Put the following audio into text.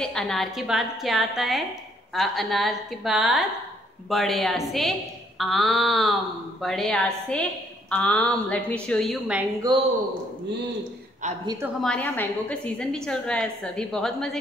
अनार के बाद क्या आता है? अनार के बाद बड़े आ से आम, बड़े आ से आम। Let me show you mango. अभी तो हमारे यहाँ मैंगो का सीजन भी चल रहा है, सभी बहुत मजे।